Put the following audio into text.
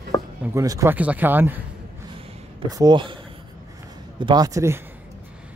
I'm going as quick as I can before the battery.